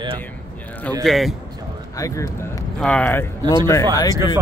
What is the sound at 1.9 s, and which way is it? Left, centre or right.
A man's voice, centre.